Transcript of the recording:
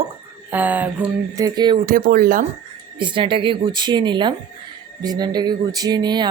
ঘুম থেকে উঠে পড়লাম, বিছানাটাকে গুছিয়ে নিলাম। বিছানাটাকে গুছিয়ে নিয়ে।